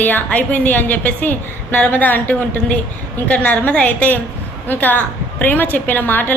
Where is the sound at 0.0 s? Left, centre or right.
Left.